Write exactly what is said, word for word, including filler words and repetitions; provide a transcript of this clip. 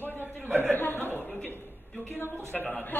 芝居でやってるのになんか余計余計なことしたかなって。